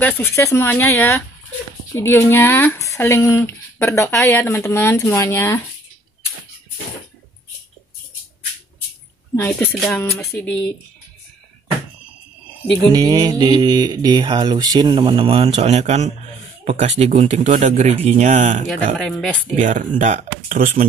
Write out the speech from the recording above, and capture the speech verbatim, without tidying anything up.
Sukses semuanya ya videonya, saling berdoa ya teman-teman semuanya. Nah, itu sedang masih di digunting. Ini di dihalusin teman-teman, soalnya kan bekas digunting tuh ada geriginya, biar merembes dia. Biar ndak terus.